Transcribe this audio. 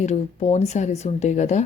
మీరు పోని శారీస్ ఉంటాయి కదా.